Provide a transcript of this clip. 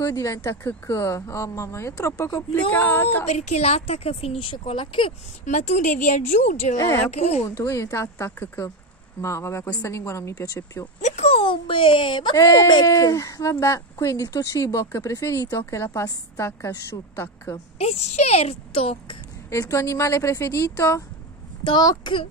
Diventa KK. Oh mamma mia, è troppo complicata. No, perché l'attack finisce con la K, ma tu devi aggiungere la K. Appunto, quindi tattac K. Ma vabbè, questa lingua non mi piace più. Ma come? Ma come? Vabbè, quindi il tuo cibo preferito che è la pasta casciuttac. E certo. E il tuo animale preferito? Toc.